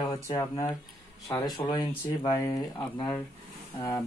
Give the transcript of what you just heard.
হচ্ছে আপনার 16.5 inch by আপনার।